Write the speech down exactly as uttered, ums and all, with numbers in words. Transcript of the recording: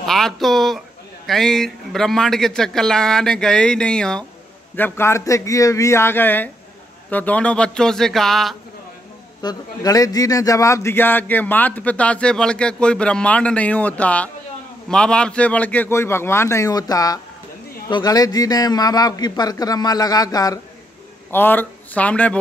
आप तो कहीं ब्रह्मांड के चक्कर लगाने गए ही नहीं हो। जब कार्तिकेय भी आ गए तो दोनों बच्चों से कहा, तो गणेश जी ने जवाब दिया कि माता पिता से बढ़ के कोई ब्रह्मांड नहीं होता, माँ बाप से बढ़ के कोई भगवान नहीं होता। तो गणेश जी ने माँ बाप की परिक्रमा लगाकर और सामने।